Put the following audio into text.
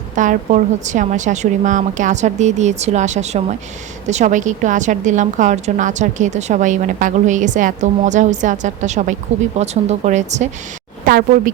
তারপর হচ্ছে আমার শাশুড়ি মা আমাকে আচার দিয়ে দিয়েছিল আসার সময়, তো সবাইকে একটু আচার দিলাম খাওয়ার জন্য। আচার খেয়ে তো সবাই মানে পাগল হয়ে গেছে, এত মজা হয়েছে আচারটা, সবাই খুবই পছন্দ করেছে। তারপর।